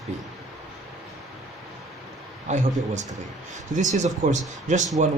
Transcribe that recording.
B. I hope it was clear. So this is of course just one